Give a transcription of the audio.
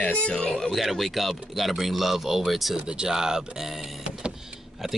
Yeah, so we gotta wake up, we gotta bring love over to the job, and I think.